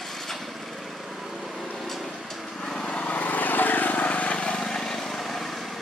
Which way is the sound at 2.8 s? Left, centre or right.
Left.